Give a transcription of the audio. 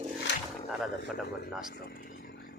તારા તો ફટાફટ નાસ્તો કરી.